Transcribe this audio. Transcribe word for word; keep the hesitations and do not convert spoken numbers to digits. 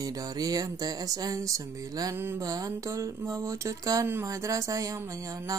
Dari M T S N sembilan Bantul mewujudkan madrasah yang menyenangkan.